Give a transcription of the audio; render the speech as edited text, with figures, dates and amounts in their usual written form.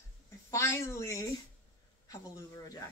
I finally have a LuLaRoe jacket.